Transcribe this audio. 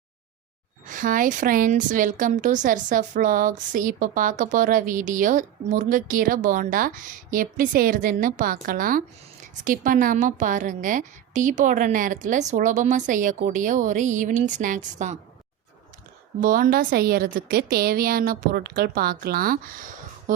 Hi friends, welcome to Sarsa vlogs. இப்போ பார்க்க போகிற வீடியோ முருங்கைக்கீரை போண்டா எப்படி செய்கிறதுன்னு பார்க்கலாம். ஸ்கிப் பண்ணாமல் பாருங்கள். டீ போடுற நேரத்தில் சுலபமாக செய்யக்கூடிய ஒரு ஈவினிங் ஸ்நாக்ஸ் தான். போண்டா செய்கிறதுக்கு தேவையான பொருட்கள் பார்க்கலாம்.